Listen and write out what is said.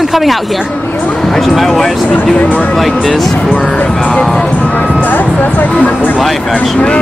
Coming out here? Actually, my wife's been doing work like this for about her whole life, actually.